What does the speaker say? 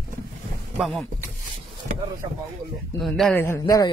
Vamos. El carro se apagó, loco. No, dale, dale, dale.